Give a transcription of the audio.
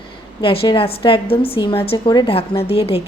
গ্যাসের আঁচটা একদম সিম আঁচে করে ঢাকনা দিয়ে ঢেকে।